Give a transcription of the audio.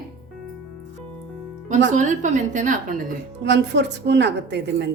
ಒಂದು ಸ್ವಲ್ಪ ಮೆಂತೆನ ಹಾಕೊಂಡಿದ್ವಿ. 1/4 ಸ್ಪೂನ್ ಆಗುತ್ತೆ ಇದು.